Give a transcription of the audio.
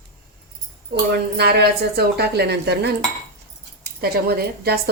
नारळाचं चव टाकल्यानंतर ना त्याच्यामध्ये जास्त.